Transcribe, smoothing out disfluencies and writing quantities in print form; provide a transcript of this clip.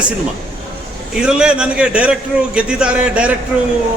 Cinema. ಇದರಲ್ಲೇ ನನಗೆ ಡೈರೆಕ್ಟ್ರು ಗೆದ್ದಿದ್ದಾರೆ, ಡೈರೆಕ್ಟ್ರು.